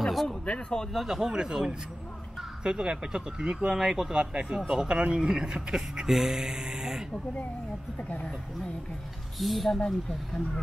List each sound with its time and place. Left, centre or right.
0.5 s speech: centre
0.9 s a man's voice: centre
6.0 s speech: centre
9.4 s speech: centre
9.8 s speech: centre